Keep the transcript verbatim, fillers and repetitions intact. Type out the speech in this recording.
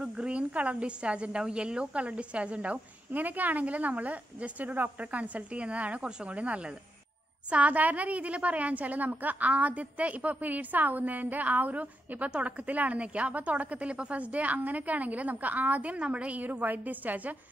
Green colour discharge ഉണ്ടാവും, yellow colour discharge ഉണ്ടാവും. ഇങ്ങനെയൊക്കെ ആണെങ്കിൽ നമ്മൾ ജസ്റ്റ് ഒരു ഡോക്ടറെ കൺസൾട്ട് ചെയ്യുന്നതാണ് കുറച്ചും കൂടി നല്ലത്. സാധാരണ രീതിയിൽ പറയാന്ന് വെച്ചാൽ നമുക്ക് ആദ്യത്തെ ഇപ്പോൾ പീരീഡ്സ് ആവുന്നതിൻ്റെ ആ ഒരു ഇപ്പോൾ തുടക്കത്തിലാണെന്ന് വെക്കുക. അപ്പോൾ തുടക്കത്തിൽ ഇപ്പോൾ ഫസ്റ്റ് ഡേ അങ്ങനെയൊക്കെ ആണെങ്കിൽ നമുക്ക് ആദ്യം നമ്മുടെ ഈ ഒരു വൈറ്റ് ഡിസ്ചാർജ്.